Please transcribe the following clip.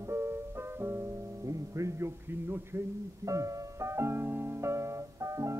Con quegli occhi innocenti.